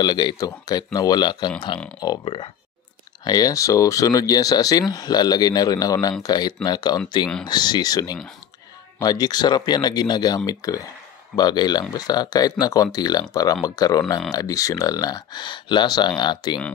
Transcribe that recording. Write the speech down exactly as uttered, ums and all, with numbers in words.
Talaga ito kahit na wala kang hangover. Ayan, so sunod yan sa asin, lalagay na rin ako ng kahit na kaunting seasoning. Magic sarap yan na ginagamit ko eh. Bagay lang, basta kahit na konti lang para magkaroon ng additional na lasa ang ating.